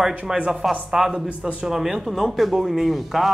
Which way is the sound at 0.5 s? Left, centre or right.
Centre.